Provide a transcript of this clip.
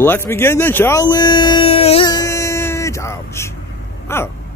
Let's begin the challenge! Ouch. Oh.